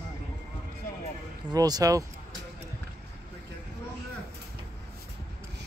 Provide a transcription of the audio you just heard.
Rose Hill.